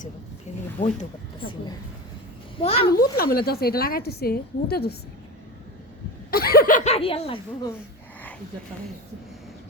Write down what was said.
বইতে পারতেছি না। আমি মুতলাম বলে দশ এটা লাগাইতেছে, মুতে দোষে ইয়ার লাগবো।